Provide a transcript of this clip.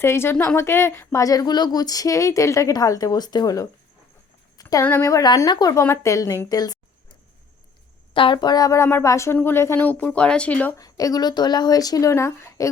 সেই জন্য আমাকে বাজারগুলো গুছিয়েই তেলটাকে ঢালতে বসতে হলো, কেননা আমি আবার রান্না করবো, আমার তেল নেই, তেল। তারপরে আবার আমার বাসনগুলো এখানে উপর করা ছিল, এগুলো তোলা হয়েছিল না।